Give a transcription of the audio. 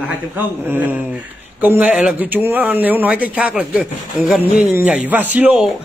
2.0. Công nghệ là cái chúng nếu nói cách khác là gần như nhảy Vasilo.